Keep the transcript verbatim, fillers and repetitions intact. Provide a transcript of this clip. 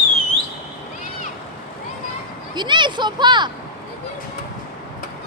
Güney sopa.